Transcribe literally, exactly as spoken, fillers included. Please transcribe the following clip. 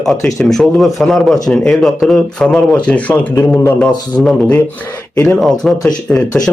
Ateşlemiş oldu ve Fenerbahçe'nin evlatları Fenerbahçe'nin şu anki durumundan, rahatsızlığından dolayı elin altına taş, taşın.